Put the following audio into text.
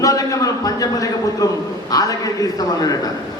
లెక్క మనం పని చెప్పలేకపోతున్నాం, వాళ్ళకే గెలుస్తాం అన్నాడట.